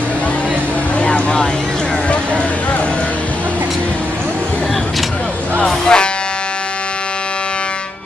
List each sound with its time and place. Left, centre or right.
1.0 s vehicle: left
5.7 s music: centre